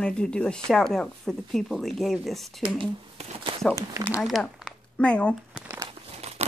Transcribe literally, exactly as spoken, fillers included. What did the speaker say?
To do a shout out for the people that gave this to me. So I got mail.